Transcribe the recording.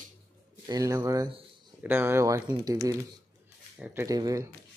করে এটা আমাদের ওয়ার্কিং টেবিল, একটা টেবিল।